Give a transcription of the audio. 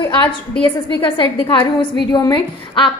आज DSSB का set दिखा रही हूँ इस वीडियो में। आप।